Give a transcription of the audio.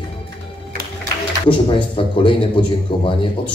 Proszę Państwa, kolejne podziękowanie.